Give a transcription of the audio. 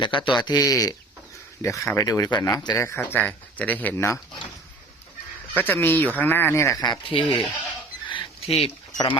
แล้วก็ตัวที่ เดี๋ยวขาไปดูดีกว่าเนาะจะได้เข้าใจจะได้เห็นเนาะ ก็จะมีอยู่ข้างหน้านี่แหละครับ ที่ประมาณ